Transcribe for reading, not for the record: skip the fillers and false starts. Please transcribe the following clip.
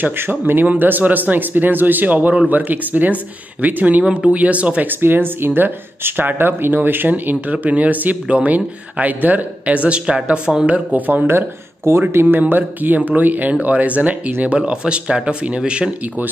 શકશો. Minimum 10 વર્ષનો experience હોય છે. Overall work experience with minimum 2 years of experience in the startup, innovation, entrepreneurship domain, either as a startup founder, co-founder, core team member, key employee and or as an enable of a startup innovation.